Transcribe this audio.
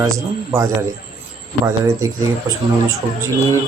আসলাম বাজারে। বাজারে দেখে দেখে পছন্দ মতো সবজি নিয়ে।